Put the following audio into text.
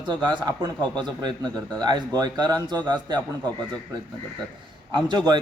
घास आपूण खावपाचो प्रयत्न करतात. आयज गोंयकारांचो घास ते आपूण खावपाचो प्रयत्न करतात. आमच्या गोंय.